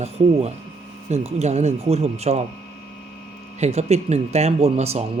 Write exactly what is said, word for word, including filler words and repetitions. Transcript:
ละคู่อ่ะหนึ่งอย่างละหนึ่งคู่ที่ผมชอบ เห็นเขาปิดหนึ่งแต้มบนมาสอง